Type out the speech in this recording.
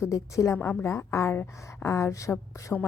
দেখছিলাম আমরা। আর আর সব সময়।